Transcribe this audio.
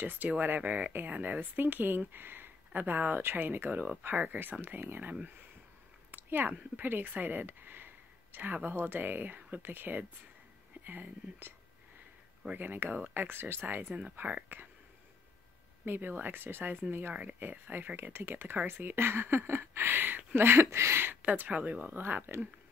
Just do whatever. And I was thinking about trying to go to a park or something, and I'm pretty excited to have a whole day with the kids, and we're gonna go exercise in the park. Maybe we'll exercise in the yard if I forget to get the car seat. That's probably what will happen.